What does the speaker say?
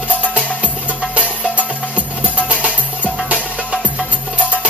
(no speech)